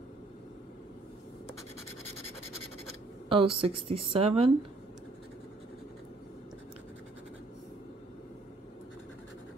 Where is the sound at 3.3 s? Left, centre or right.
Right.